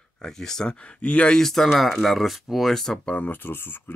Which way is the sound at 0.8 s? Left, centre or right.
Left.